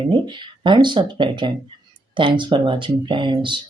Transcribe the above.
And subscribe చేయండి. Thanks for watching, friends.